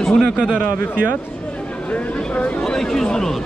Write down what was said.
Bu ne kadar abi fiyat? O da 200 lira olur.